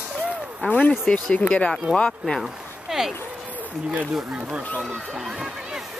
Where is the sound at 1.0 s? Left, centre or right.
Left.